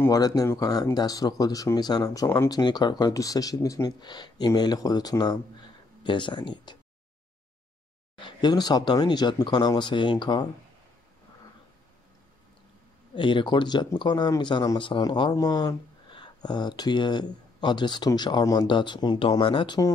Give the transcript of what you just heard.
وارد نمی‌کنم، همین دستور خودشون می‌زنم. شما هم می‌تونید کار کنید، دوست داشتید می‌تونید ایمیل خودتونم بزنید. یه دونه subdomain ایجاد می‌کنم واسه این کار. A record ایجاد می‌کنم، می‌زنم مثلا آرمان، توی آدرستون می‌شه آرمان dot اون دامنتون.